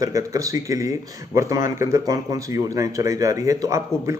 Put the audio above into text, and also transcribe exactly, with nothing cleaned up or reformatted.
अंतर्गत कृषि के लिए वर्तमान के अंदर कौन कौन सी योजनाएं चलाई जा रही है, तो आपको बिल्कुल।